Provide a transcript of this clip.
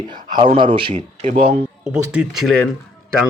Haruna Rashid এবং উপস্থিত ছিলেন।